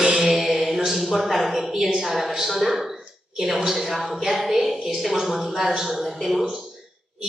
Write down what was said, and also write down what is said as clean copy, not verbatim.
Nos importa lo que piensa la persona, que le guste el trabajo que hace, que estemos motivados con lo que hacemos.